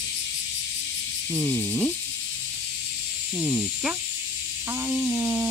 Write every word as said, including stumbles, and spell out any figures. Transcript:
ミミ。ミミちゃん。かわいいね。